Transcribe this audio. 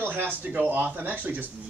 Has to go off. I'm actually just